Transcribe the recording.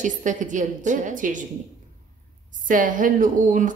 شي ستيك ديال البيض تيعجبني، ساهل.